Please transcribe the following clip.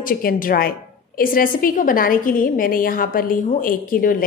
Chicken dry. इस recipe को बनाने के लिए मैंने यहाँ पर ली हूँ 1 किलो।